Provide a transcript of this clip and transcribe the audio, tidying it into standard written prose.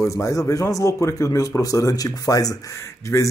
Mas eu vejo umas loucuras que os meus professores antigos fazem de vez.